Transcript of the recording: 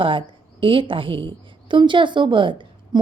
येत आहे. तुमच्यासोबत.